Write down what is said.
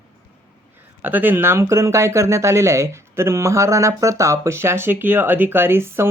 आता ते नामकरण काय करण्यात आलेलं आहे? तर महाराणा प्रताप शासकीय अधिकारी.